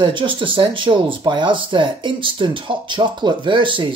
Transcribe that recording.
Just Essentials by Asda, instant hot chocolate versus